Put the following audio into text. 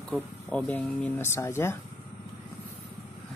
Cukup obeng minus saja.